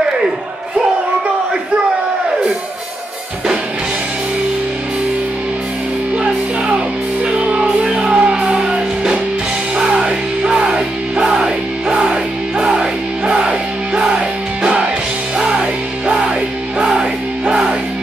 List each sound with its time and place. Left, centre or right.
6.1 s music: centre